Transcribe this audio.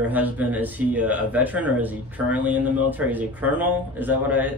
Your husband, is he a veteran or is he currently in the military? Is he a colonel? Is that what I